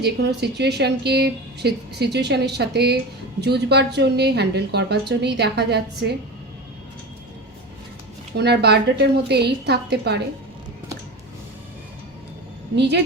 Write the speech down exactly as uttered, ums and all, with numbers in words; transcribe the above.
যে কোনো সিচুয়েশানকে সিচুয়েশানের সাথে জুঝবার জন্যে, হ্যান্ডেল করবার জন্যেই দেখা যাচ্ছে। ওনার বার্থডেটের মধ্যে এইট থাকতে পারে। নিজের।